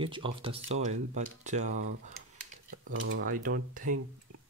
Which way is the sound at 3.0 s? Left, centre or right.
Right.